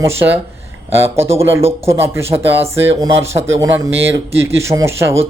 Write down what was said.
সমস্যা, কতগুলো লক্ষণ আপনার সাথে আছে, ওনার সাথে ওনার মেয়ের কি কি সমস্যা হচ্ছে।